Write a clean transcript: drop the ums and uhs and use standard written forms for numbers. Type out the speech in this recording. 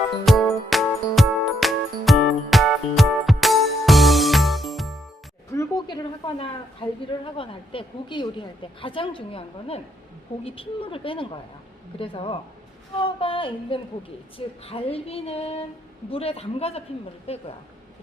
불고기를 하거나 갈비를 하거나 할 때, 고기 요리할 때 가장 중요한 거는 고기 핏물을 빼는 거예요. 그래서 뼈가 있는 고기, 즉 갈비는 물에 담가서 핏물을 빼고요.